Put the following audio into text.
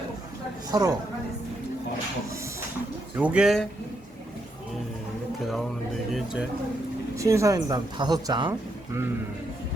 활어. 요게 이렇게 나오는데 이게 이제 신사임당 5장.